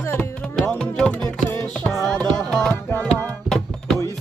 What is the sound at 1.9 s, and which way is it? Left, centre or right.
Music, centre.